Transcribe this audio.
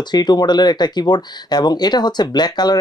32 মডেলের একটা কিবোর্ড এবং এটা হচ্ছে ব্ল্যাক কালার।